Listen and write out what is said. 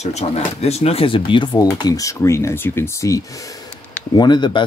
Search on that. This Nook has a beautiful looking screen, as you can see. One of the best.